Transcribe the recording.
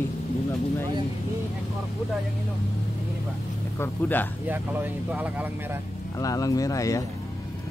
Bunga-bunga ini. Ini ekor kuda yang ini. Ini Pak. Ekor kuda. Iya, kalau yang itu alang-alang merah. Alang-alang merah ya. Iya.